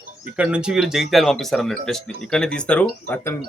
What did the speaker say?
ఇక్కడ నుంచి వీళ్ళు జగిత్యాల పంపిస్తారు అన్నట్టు టెస్ట్ని. ఇక్కడనే తీస్తారు రక్తం.